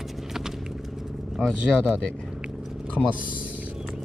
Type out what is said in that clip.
アジアダでかます。